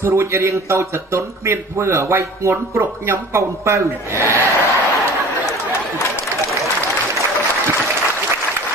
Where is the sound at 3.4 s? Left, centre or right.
Right.